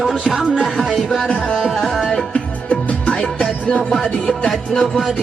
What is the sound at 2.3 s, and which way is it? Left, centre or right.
Music, left.